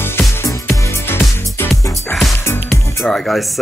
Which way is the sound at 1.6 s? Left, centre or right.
Left.